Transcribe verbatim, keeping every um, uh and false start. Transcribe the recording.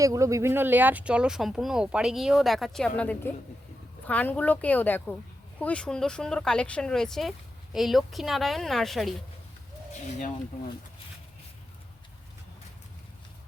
এগুলো বিভিন্ন লেয়ার। চলো সম্পূর্ণ ওপারে গিয়েও দেখাচ্ছি আপনাদেরকে। ফানগুলোকেও দেখো, খুবই সুন্দর সুন্দর কালেকশন রয়েছে এই লক্ষ্মীনারায়ণ নার্সারি। এই যেমন তোমার।